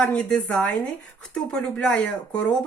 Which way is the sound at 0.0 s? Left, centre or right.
Centre.